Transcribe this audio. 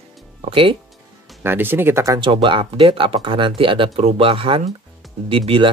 Oke. Nah, di sini kita akan coba update apakah nanti ada perubahan di bila.